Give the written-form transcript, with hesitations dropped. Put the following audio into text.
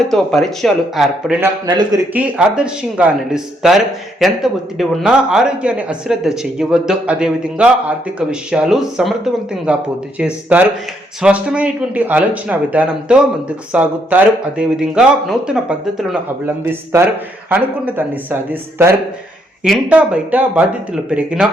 తో పరిచయాలు ఏర్పడిన నలుగురికి ఆదర్శంగా నిలుస్తారు. ఎంత ఒత్తిడి ఉన్నా ఆరోగ్యాన్ని అశ్రద్ధ చేయవద్దు. అదేవిధంగా ఆర్థిక విషయాలు సమర్థవంతంగా పూర్తి చేస్తారు. స్పష్టమైనటువంటి ఆలోచన విధానంతో ముందుకు సాగుతారు. అదేవిధంగా నూతన పద్ధతులను అవలంబిస్తారు. అనుకున్న దాన్ని సాధిస్తారు. ఇంటా బయట బాధ్యతలు పెరిగిన.